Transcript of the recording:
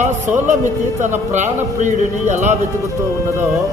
షూలమ్మితి తన ప్రాణప్రియుడిని ఎలా వెతుకుతూ ఉన్నదో.